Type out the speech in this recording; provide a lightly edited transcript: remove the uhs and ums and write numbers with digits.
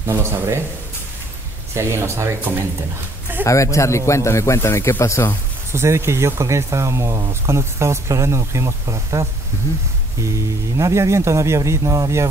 No lo sabré. Si alguien lo sabe, coméntelo. A ver, Charlie, cuéntame, cuéntame, ¿qué pasó? Sucede que yo con él estábamos, cuando estaba explorando nos fuimos por atrás. Y no había viento, no había brisa, no había.